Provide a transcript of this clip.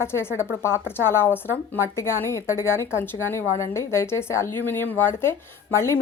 చేసేటప్పుడు పాత్ర చాలా అవసరం. మట్టి కానీ, ఇత్తడి కానీ, కంచు కానీ వాడండి. దయచేసి అల్యూమినియం వాడితే మళ్ళీ.